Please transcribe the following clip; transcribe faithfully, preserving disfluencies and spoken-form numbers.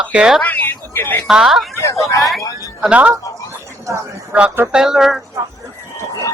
Bakit? Ha? Ano? Rockefeller.